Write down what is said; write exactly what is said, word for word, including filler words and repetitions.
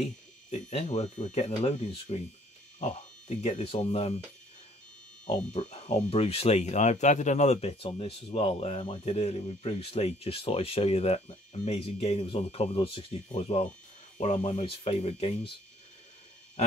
Yeah, we're, we're getting a loading screen. Oh, didn't get this on um, on on Bruce Lee. I've added another bit on this as well. Um, I did earlier with Bruce Lee. Just thought I'd show you that amazing game that was on the Commodore sixty-four as well. One of my most favourite games.